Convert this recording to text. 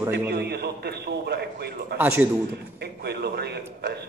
Io sotto e sopra e quello ha ceduto. E quello adesso.